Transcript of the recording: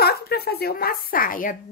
Só que pra fazer uma saia.